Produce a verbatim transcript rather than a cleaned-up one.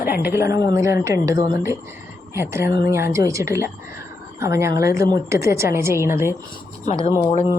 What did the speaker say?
രണ്ട് കിലോനോ മൂന്ന് കിലോനോ ഉണ്ട് തോന്നുന്നുണ്ട്. എത്രയാണെന്നൊന്നും ഞാൻ ചോദിച്ചിട്ടില്ല. അപ്പോൾ ഞങ്ങളിത് മുറ്റത്ത് വെച്ചാണ് ചെയ്യണത്. മറ്റേത് മോള്.